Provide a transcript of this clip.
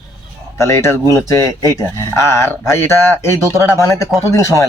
তাহলে এটার গুণ হচ্ছে এইটা। আর ভাই, এটা এই দোতরাটা বানাইতে কতদিন সময়?